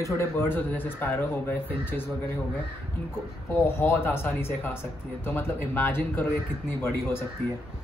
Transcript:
छोटे बर्ड्स होते हैं जैसे स्पैरो हो गए, फिंचेस वगैरह हो गए, इनको बहुत आसानी से खा सकती है। तो मतलब इमेजिन करो ये कितनी बड़ी हो सकती है।